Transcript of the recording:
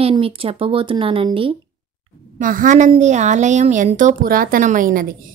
నేను మీకు చెప్పబోతున్నానండి. మహానంది ఆలయం ఎంతో పురాతనమైనది.